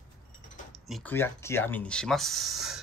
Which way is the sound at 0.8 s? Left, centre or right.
Centre.